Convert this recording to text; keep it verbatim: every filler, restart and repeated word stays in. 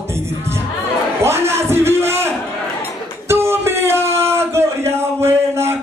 Teithĩrĩria. Bwana asifiwe. Tumia ngoria mwena.